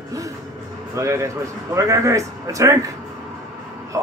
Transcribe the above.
Oh my god, guys, oh my god, guys, a tank!